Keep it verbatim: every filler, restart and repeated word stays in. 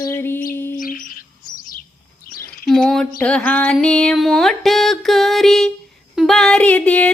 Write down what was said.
मोठ हाने मोठ करी बारी दे.